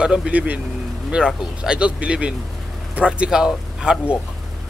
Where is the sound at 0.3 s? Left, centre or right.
Right.